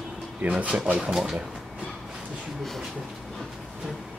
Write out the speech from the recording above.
You know, see oil come out there.